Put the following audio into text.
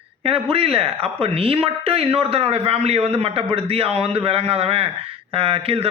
எனக்கு புரியல. அப்போ நீ மட்டும் இன்னொருத்தனோட ஃபேமிலியை வந்து மட்டப்படுத்தி அவன் வந்து விளங்காதவன், கீழ்த்தன.